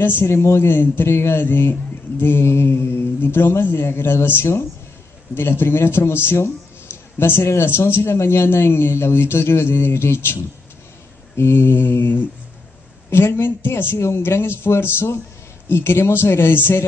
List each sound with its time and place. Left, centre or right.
0.0 s mantra: left
0.3 s speech: left
0.6 s mantra: left
1.0 s speech: left
1.4 s mantra: left
11.3 s mantra: left
13.9 s speech: left
15.7 s mantra: left